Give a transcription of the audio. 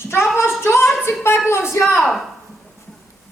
Щоб вас чорт в пекло взяв!